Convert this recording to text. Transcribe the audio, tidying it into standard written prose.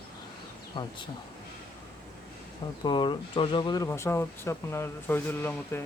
আচ্ছা, তারপর চর্যাপদের ভাষা হচ্ছে আপনার শহীদুল্লাহ মতে।